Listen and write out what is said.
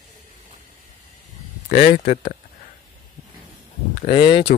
Oke, ini.